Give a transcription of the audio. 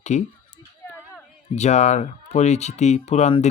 যার পরিচিতি পুরান।